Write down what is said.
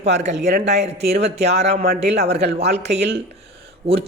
2026ஆம் ஆண்டில் அவர்கள் வாழ்க்கையில்.